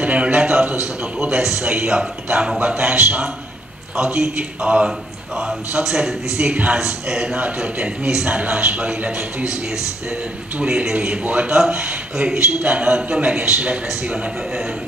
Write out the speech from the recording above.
Letartóztatott odesszaiak támogatása, akik a szakszervezeti székháznál történt mészárlásba, illetve tűzvész túlélői voltak, és utána a tömeges repressziónak.